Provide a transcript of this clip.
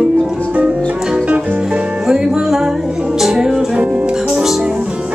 We were like children posing.